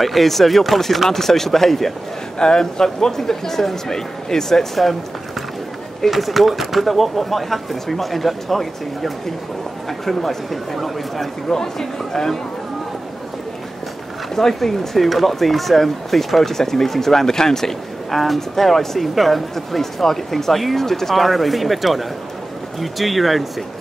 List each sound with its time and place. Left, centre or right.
0.0 s speech: centre
2.3 s speech: left
6.0 s speech: centre
11.4 s speech: centre
14.3 s speech: centre